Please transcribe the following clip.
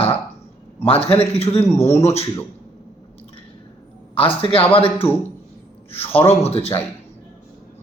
মাঝখানে কিছুদিন মৌন ছিল, আজ থেকে আবার একটু সরব হতে চাই।